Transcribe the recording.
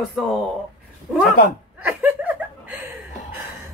어? 잠깐.